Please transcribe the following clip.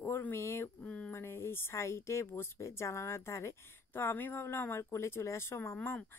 ওর মেয়ে মানে এই সাইডে বসবে জানালার ধারে, তো আমি ভাবলাম আমার কোলে চলে আসো মাম্মাম।